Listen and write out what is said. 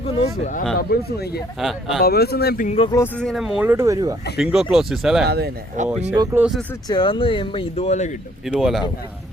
നോക്കൂ, ആ ബബിൾസ് നോക്കിയേ. ബബിൾസ് പിങ്കോക്ലോസിസ് ഇങ്ങനെ മുകളിലോട്ട് വരുവാ. പിങ്കോക്ലോസിസ് അല്ലേ? അത് തന്നെ. പിങ്കോക്ലോസിസ് ചേർന്ന് കഴിയുമ്പോ ഇതുപോലെ കിട്ടും. ഇതുപോലെ ആവും.